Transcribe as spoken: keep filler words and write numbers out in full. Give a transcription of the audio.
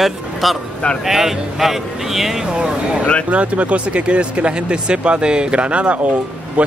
Tarde. Tarde. Eight, eight yen or more. Una última cosa que quieres que la gente sepa de Granada o.